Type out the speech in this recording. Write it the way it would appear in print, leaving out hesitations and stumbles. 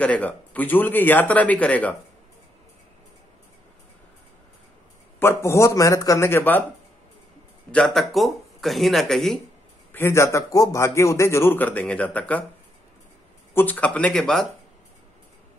करेगा, फिजूल की यात्रा भी करेगा, पर बहुत मेहनत करने के बाद जातक को कहीं ना कहीं फिर जातक को भाग्य उदय जरूर कर देंगे। जातक का कुछ खपने के बाद।